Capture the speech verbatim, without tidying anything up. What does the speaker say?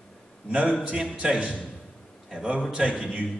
No temptation have overtaken you.